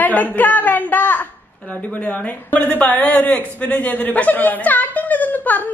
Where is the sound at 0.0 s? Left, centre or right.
Left.